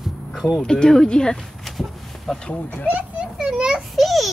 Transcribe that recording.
Cool, dude. I told you. I told you. This is a new seat.